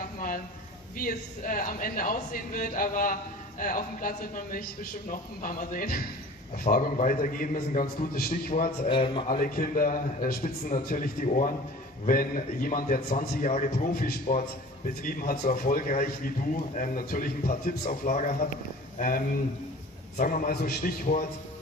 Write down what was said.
Mal, wie es am Ende aussehen wird, aber auf dem Platz wird man mich bestimmt noch ein paar Mal sehen. Erfahrung weitergeben ist ein ganz gutes Stichwort. Alle Kinder spitzen natürlich die Ohren, wenn jemand, der 20 Jahre Profisport betrieben hat, so erfolgreich wie du, natürlich ein paar Tipps auf Lager hat. Sagen wir mal so Stichwort.